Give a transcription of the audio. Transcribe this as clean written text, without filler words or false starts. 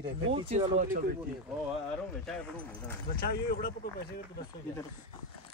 बहुत तेज हवा चल रही थी।